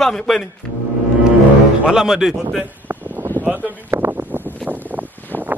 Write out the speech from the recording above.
Mi pẹ́ ni wàhálà mọ́dé. Ọ̀tẹ́ ọ̀tẹ́ bí.